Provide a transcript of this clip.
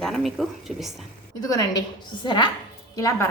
మీకు చూపిస్తాను. ఇదిగోనండి, చూసారా, ఇలా.